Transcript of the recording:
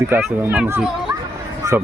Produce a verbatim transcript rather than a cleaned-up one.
বিকাশ এবং মানসিক সব।